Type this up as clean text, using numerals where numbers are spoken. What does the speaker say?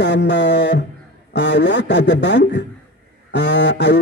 Some work at the bank. I